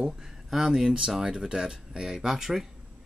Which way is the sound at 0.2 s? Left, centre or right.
Centre.